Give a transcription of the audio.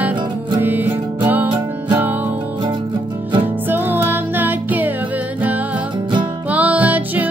We both know. So I'm not giving up, won't let you.